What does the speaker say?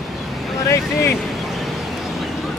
18.